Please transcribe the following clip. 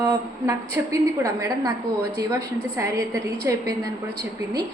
నాకు చెప్పింది కూడా, మేడం నాకు జీవాష్ నుంచి శారీ అయితే రీచ్ అయిపోయిందని కూడా చెప్పింది.